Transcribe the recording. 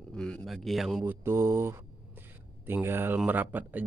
Bagi yang butuh tinggal merapat aja.